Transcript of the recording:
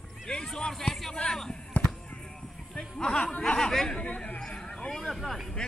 Ei, Jorge, essa é a bola. Vem.